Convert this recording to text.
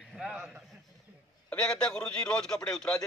अब ये कहते हैं गुरुजी रोज कपड़े उतरा।